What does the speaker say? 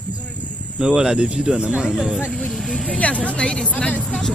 No worry, the video na man, no worry.